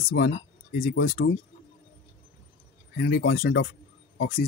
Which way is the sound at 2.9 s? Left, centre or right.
Left.